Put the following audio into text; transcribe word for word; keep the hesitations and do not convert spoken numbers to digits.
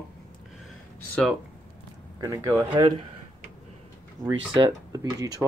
So, I'm gonna go ahead, reset the B G twelve.